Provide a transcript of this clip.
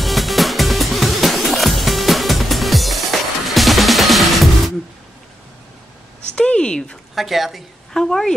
Steve. Hi, Kathy. How are you?